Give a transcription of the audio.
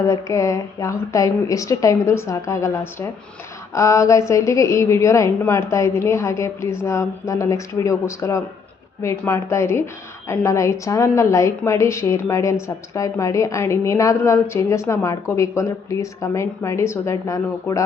ಅದಕ್ಕೆ ಯಾವ ಟೈಮ್, ಎಷ್ಟು ಟೈಮ್ ಇದ್ದರೂ ಸಾಕಾಗಲ್ಲ ಅಷ್ಟೇ. ಗೈಸ್, ಇಲ್ಲಿಗೆ ಈ ವಿಡಿಯೋನ ಎಂಡ್ ಮಾಡ್ತಾ ಇದ್ದೀನಿ. ಹಾಗೆ ಪ್ಲೀಸ್ ನನ್ನ ನೆಕ್ಸ್ಟ್ ವೀಡಿಯೋಗೋಸ್ಕರ ವೇಟ್ ಮಾಡ್ತಾಯಿರಿ. ಆ್ಯಂಡ್ ನನ್ನ ಈ ಚಾನಲ್ನ ಲೈಕ್ ಮಾಡಿ, ಶೇರ್ ಮಾಡಿ ಆ್ಯಂಡ್ ಸಬ್ಸ್ಕ್ರೈಬ್ ಮಾಡಿ. ಆ್ಯಂಡ್ ಇನ್ನೇನಾದರೂ ನಾನು ಚೇಂಜಸ್ನ ಮಾಡ್ಕೋಬೇಕು ಅಂದರೆ ಪ್ಲೀಸ್ ಕಮೆಂಟ್ ಮಾಡಿ, ಸೊ that ನಾನು ಕೂಡ.